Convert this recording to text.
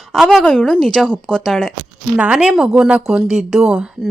ಆವಾಗ ಇವಳು ನಿಜ ಒಪ್ಕೋತಾಳೆ, ನಾನೇ ಮಗುನ ಕೊಂದಿದ್ದು.